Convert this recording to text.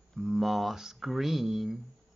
Moss green.